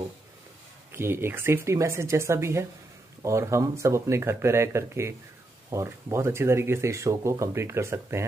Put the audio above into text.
कि एक safety message जैसा भी है और हम सब अपने घर पे रह करके और बहुत अच्छे तरीके से इस शो को कंप्लीट कर सकते हैं।